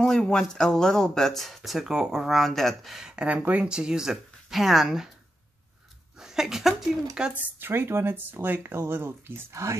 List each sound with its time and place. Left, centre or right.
0.0 s speech: centre
6.1 s a sound: centre
7.2 s speech: centre
7.5 s speech: right
9.5 s speech: right